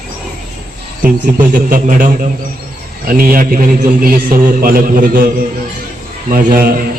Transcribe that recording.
Principal Jagtap madam आणि या ठिकाणी जमलेले सर्व पालकवर्ग, माझ्या.